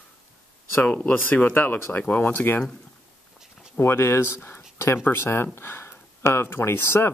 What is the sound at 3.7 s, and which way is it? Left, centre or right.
Speech, left.